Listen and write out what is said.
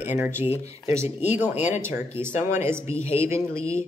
Energy. There's an eagle and a turkey. Someone is behavingly.